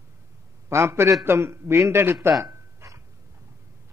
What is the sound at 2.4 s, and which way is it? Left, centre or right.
Dog, right.